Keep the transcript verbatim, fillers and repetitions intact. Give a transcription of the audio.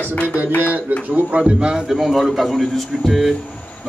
La semaine dernière, je vous prends demain. Demain, on aura l'occasion de discuter.